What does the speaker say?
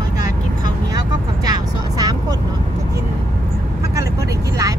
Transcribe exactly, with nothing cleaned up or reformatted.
ก็กินข้าวเหนียวกับข้าวเจ้าสสามคนเนาะจะกิน พักกันเลยบ่ได้กินหลาย